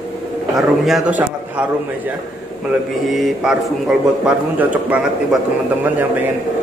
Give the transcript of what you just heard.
Harumnya tuh sangat harum guys ya, melebihi parfum. Kalau buat parfum cocok banget nih buat teman-teman yang pengen.